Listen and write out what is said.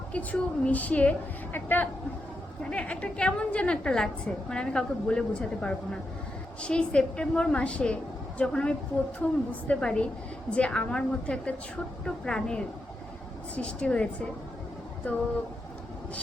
কিছু মিশিয়ে একটা মানে একটা কেমন যেন একটা লাগছে, মানে আমি কাউকে বলে বোঝাতে পারবো না। সেই সেপ্টেম্বর মাসে যখন আমি প্রথম বুঝতে পারি যে আমার মধ্যে একটা ছোট্ট প্রাণের সৃষ্টি হয়েছে, তো।